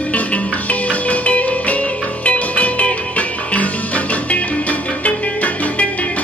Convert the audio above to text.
(no speech)